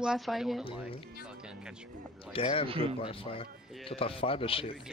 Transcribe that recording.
Wi-Fi here. Damn good Wi-Fi. Got that fiber shit.